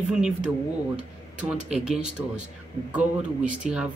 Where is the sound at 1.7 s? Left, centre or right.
Centre.